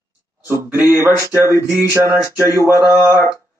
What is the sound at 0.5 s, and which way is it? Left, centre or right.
Speech, right.